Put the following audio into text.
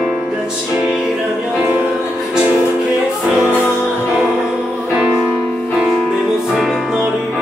같이라면 좋겠어. 내 모습 너를.